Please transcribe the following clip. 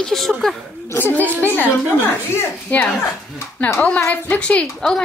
Zoeken. Het is binnen. Ja. Nou, oma heeft... Luxie, oma.